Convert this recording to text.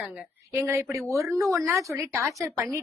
எங்களை இப்படி ஒண்ணு ஒன்னா சொல்லி டார்ச்சர் பண்ணி.